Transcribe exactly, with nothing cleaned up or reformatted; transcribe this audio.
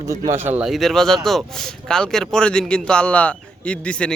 দুধ মাশাল্লাহ। ঈদের বাজার তো কালকের পরের দিন কিন্তু আল্লাহ ঈদ দিছেন।